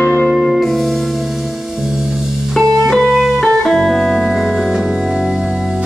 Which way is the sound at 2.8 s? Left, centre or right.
Centre.